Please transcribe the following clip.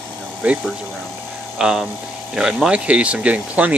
vapors around. You know, in my case, I'm getting plenty